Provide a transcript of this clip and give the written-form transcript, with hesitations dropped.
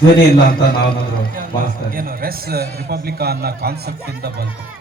ಇಲ್ಲ ಅಂತ ನಾವಾದ್ರು ಭಾವಿಸ್ತಾ. ಏನು ರೆಸ್ ರಿಪಬ್ಲಿಕಾ ಅನ್ನೋ ಕಾನ್ಸೆಪ್ಟ್ ಇಂದ ಬಂತು.